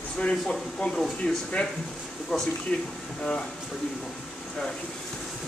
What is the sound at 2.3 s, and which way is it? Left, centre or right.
Speech, centre.